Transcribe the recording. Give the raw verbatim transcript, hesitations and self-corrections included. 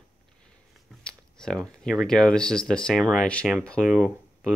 So here we go. This is the Samurai Champloo.